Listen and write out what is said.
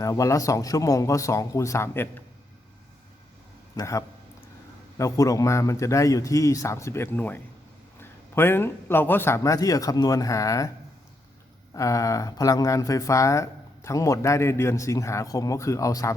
วันละ 2 ชั่วโมงก็2คูณ31นะครับ เราคูณออกมามันจะได้อยู่ที่ 31 หน่วย เพราะฉะนั้นเราก็สามารถที่จะคำนวณหา พลังงานไฟฟ้าทั้งหมดได้ในเดือนสิงหาคมก็คือเอา